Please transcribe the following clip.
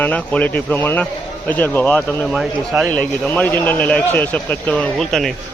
Quality પ્રમાણના બજાર ભાવ. આ તમને માહિતી સારી લાગી તો અમારી ચેનલને like, share, subscribe કરવાનું ભૂલતા નહીં.